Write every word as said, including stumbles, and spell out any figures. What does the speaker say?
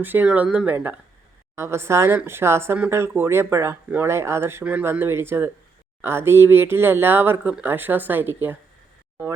സംശയങ്ങളൊന്നും വേണ്ട. അവസാനം ശ്വാസം മുട്ടൽ കൂടിയപ്പോഴാ മോളെ ആദർശമോൻ വന്ന് വിളിച്ചത്. അത് ഈ വീട്ടിലെല്ലാവർക്കും ആശ്വാസമായിരിക്കുക.